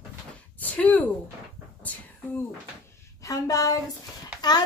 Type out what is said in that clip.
Two handbags. As